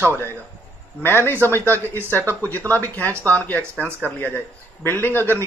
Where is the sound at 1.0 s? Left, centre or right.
Left.